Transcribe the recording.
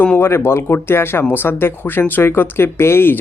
ওভারে বল করতে আসা মোসাদ্দেক হোসেন সৈকতকে পেয়েই।